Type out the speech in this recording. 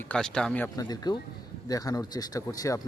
কাজটা আমি আপনাদেরকেও দেখানোর চেষ্টা করছি।